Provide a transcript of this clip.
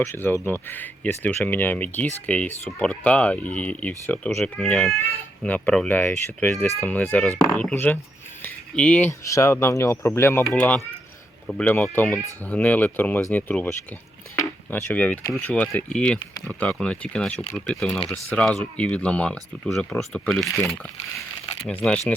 Заодно, якщо вже міняємо і диски, і супорта, і все, то вже поміняємо направляючі. Тобто десь там вони зараз будуть уже. І ще одна в нього проблема була. Проблема в тому, згнили тормозні трубочки. Почав я відкручувати, і отак вона тільки почав крутити, вона вже сразу і відламалась. Тут уже просто пелюстинка. Значить, не